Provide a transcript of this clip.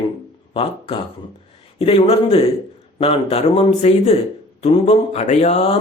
வாக்காகும். இதை உணர்ந்து நான் தர்மம் செய்து துன்பம் அடையாமல்.